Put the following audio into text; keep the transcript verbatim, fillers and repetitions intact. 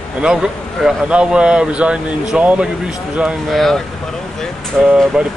En nou, ja, en nou uh, we zijn in Zane geweest, we zijn uh, uh, bij de